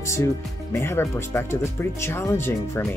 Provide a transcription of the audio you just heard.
Who may have a perspective that's pretty challenging for me.